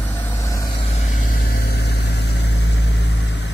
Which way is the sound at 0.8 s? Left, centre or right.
Left.